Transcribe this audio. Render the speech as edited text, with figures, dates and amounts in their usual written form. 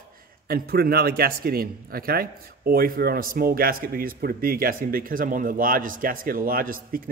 and put another gasket in, okay? Or if we're on a small gasket, we can just put a bigger gasket in. Because I'm on the largest gasket, the largest thickness.